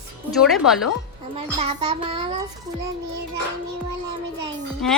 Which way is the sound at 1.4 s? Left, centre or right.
Centre.